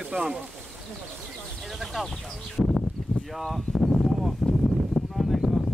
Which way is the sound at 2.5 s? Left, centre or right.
Centre.